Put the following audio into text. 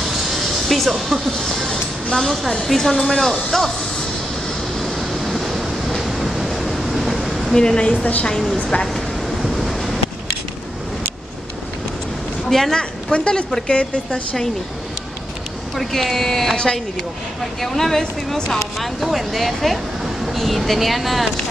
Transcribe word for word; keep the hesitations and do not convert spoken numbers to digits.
Piso. Vamos al piso número dos. Miren, ahí está SHINee's back. Diana, cuéntales por qué te estás SHINee. Porque... A SHINee, digo. Porque una vez fuimos a Omandu en D F y tenían a